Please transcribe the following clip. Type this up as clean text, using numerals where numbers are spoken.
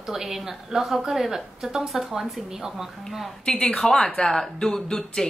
ตัวเองอะแล้วเขาก็เลยแบบจะต้องสะท้อนสิ่งนี้ออกมาข้างนอก จริงๆเขาอาจจะดูเจ๋ง